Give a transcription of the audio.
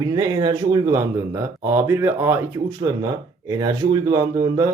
Bobinine enerji uygulandığında A1 ve A2 uçlarına enerji uygulandığında.